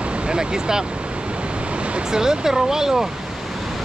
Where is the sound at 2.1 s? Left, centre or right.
Centre.